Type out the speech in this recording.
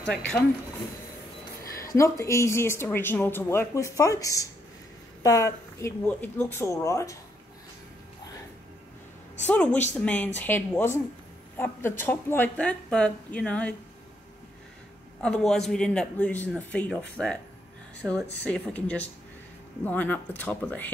That come. Not the easiest original to work with, folks, but it looks all right. Sort of wish the man's head wasn't up the top like that, but, you know, otherwise we'd end up losing the feet off that. So let's see if we can just line up the top of the head.